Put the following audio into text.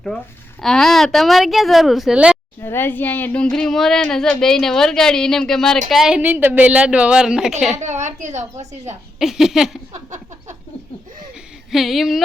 હા, તમારે ક્યાં જરૂર છે? લે રાજી, અહીંયા ડુંગળી મોરે ને જો બેયને વરગાડી, એને એમ કે મારે કાંઈ નહીં તો બે લાડવા વાર નાખે. લાડવા વારતી જાઓ, પછી જાઓ. એમ.